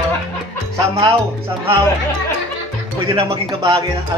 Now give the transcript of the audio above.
Somehow, pwede na maging kabahagi ng